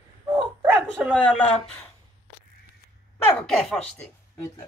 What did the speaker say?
No praegusel ajal läheb väga kehvasti, ütleb.